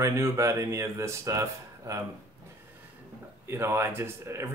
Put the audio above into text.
I knew about any of this stuff, you know, I just, every